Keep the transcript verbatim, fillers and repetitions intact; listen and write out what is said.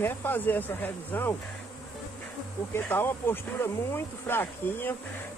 Refazer essa revisão, porque tá uma postura muito fraquinha.